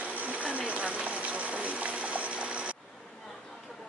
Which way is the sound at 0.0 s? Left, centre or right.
Right.